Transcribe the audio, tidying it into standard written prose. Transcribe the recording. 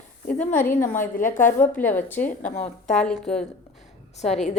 இது மாதிரி நம்ம இதில் கருவேப்பிலை வச்சு நம்ம தாளிக்க, சாரி, இது.